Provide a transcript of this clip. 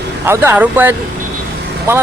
अहो, 10 रुपयात मला.